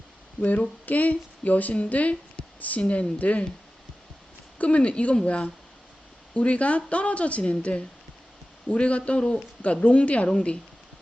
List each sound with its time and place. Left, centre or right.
0.9 s a woman's voice: left
4.5 s a woman's voice: left